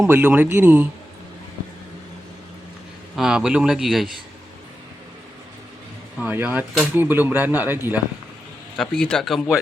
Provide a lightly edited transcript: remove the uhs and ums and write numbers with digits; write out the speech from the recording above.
Belum lagi ni. Ha, belum lagi guys. Ha, yang atas ni belum beranak lagi lah. Tapi kita akan buat.